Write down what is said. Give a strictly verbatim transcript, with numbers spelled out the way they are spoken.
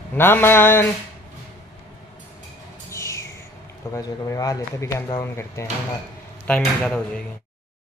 नमन। तो गाइस एक बार आ लेते भी कैमरा ऑन करते हैं ना, टाइमिंग ज़्यादा हो जाएगी।